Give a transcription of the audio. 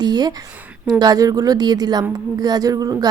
দিয়ে গাজরগুলো দিয়ে দিলাম। গাজরগুলো।